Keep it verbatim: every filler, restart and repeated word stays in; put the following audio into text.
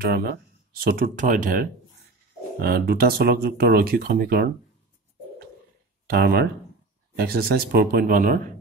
আমাৰ চতুৰ্থ অধ্যায়ৰ দুটা চলকযুক্ত ৰৈখিক সমীকৰণ, তাৰ আমাৰ exercise four point ওৱানৰ।